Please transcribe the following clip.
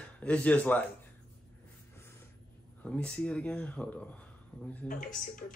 It's just like, let me see it again. Hold on. Let me see. That looks super.